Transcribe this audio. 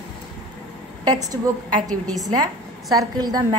Text book ஆக்டிவிட்டீஸில் circle the.